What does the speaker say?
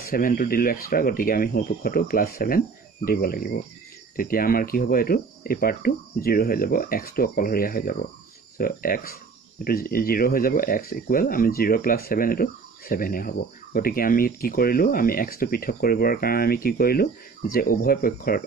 7টো দিলোঁ এক্সট্ৰা, গতিকে আমি সোঁপক্ষটো +7 দিব লাগিব। তেতিয়া আমাৰ কি হ'ব? এই পাৰ্টটো 0 হৈ যাব, এক্সটো অকলশৰীয়া হৈ যাব। চ' এক্স এইটো 0 হৈ যাব, এক্স ইকুৱেল আমি 0 + 7, এইটো 7 হ'ব। গতিকে আমি কি কৰিলোঁ? আমি এক্সটো পৃথক কৰিবৰ কাৰণে আমি কি কৰিলোঁ যে উভয় পক্ষত।